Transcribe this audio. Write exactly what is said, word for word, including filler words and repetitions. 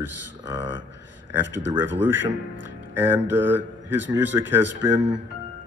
Uh, after the revolution, and uh, his music has been.